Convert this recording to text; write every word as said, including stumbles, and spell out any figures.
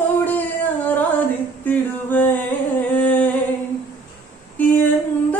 ஆராதித்திடுவேன். எந்த.